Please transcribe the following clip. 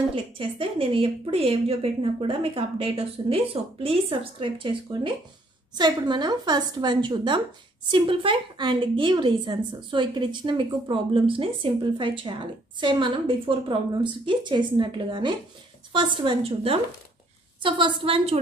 Click చేస్తే నేను ఎప్పుడు ఏ వీడియో పెట్టినా కూడా మీకు అప్డేట్ వస్తుంది. So please subscribe చేసుకోండి. సో ఇప్పుడు మనం ఫస్ట్ వన్ చూద్దాం, simplify and give reasons. So ఇక్కడ ఇచ్చిన మీకు ప్రాబ్లమ్స్ని సింప్లిఫై చేయాలి, సేమ్ మనం బిఫోర్ ప్రాబ్లమ్స్కి చేసినట్లుగానే. ఫస్ట్ వన్ చూద్దాం. So first one.